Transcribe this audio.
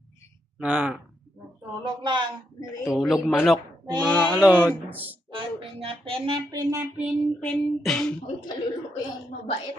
Na Tulog lang. tulog manok, mga kalods. Ay, pina, pina, pina, pin, pin, pin. Uy, kaluluko yung mabait.